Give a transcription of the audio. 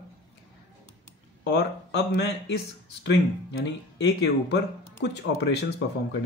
और अब मैं इस स्ट्रिंग यानी ए के ऊपर कुछ ऑपरेशंस परफॉर्म करने।